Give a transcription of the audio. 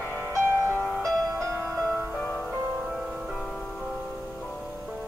(no speech)